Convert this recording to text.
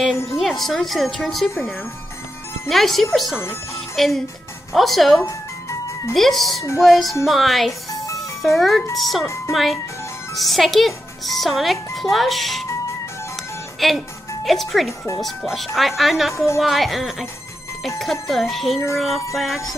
And yeah, Sonic's gonna turn super now. Now he's Super Sonic. And also, this was my second Sonic plush. And it's pretty cool, this plush. I'm not gonna lie, I cut the hanger off by accident.